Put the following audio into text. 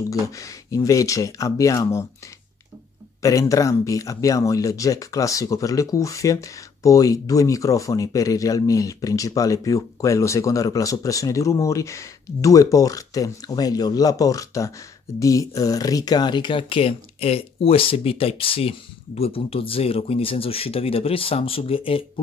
Invece abbiamo per entrambi abbiamo il jack classico per le cuffie, poi due microfoni per il Realme, il principale più quello secondario per la soppressione dei rumori, due porte, o meglio la porta di ricarica che è USB Type-C 2.0, quindi senza uscita video per il Samsung, e